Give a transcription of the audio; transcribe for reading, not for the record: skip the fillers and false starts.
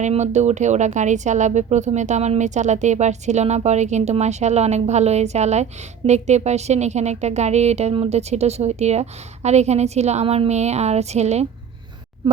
গাড়ির মধ্যে উঠে ওরা গাড়ি চালাবে। প্রথমে তো আমার মেয়ে চালাতেই পারছিল না, পরে কিন্তু মাশাআল্লাহ অনেক ভালোই চালায়। দেখতে পারছেন এখানে একটা গাড়ি, এটার মধ্যে ছিল সৌদিরা, আর এখানে ছিল আমার মেয়ে আর ছেলে।